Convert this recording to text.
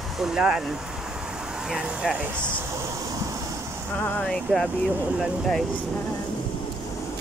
Ulan. Yan guys. Ay, grabe yung ulan guys.